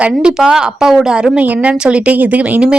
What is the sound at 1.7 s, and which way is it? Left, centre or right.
Speech, right.